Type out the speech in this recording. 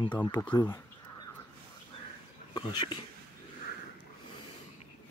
Там поплили качки.